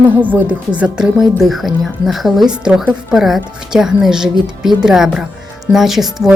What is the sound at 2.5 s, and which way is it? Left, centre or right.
A woman's voice, centre.